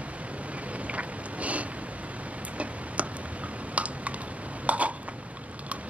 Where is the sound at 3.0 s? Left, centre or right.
Right.